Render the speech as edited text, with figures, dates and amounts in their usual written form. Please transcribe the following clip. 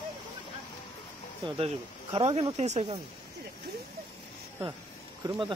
うん、大丈夫。唐揚げの天才があるの。うん、車だ。